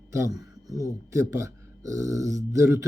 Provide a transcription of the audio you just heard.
Там, ну, типа,